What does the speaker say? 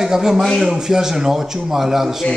Che gavea mai un fià zenocio, ma là adeso.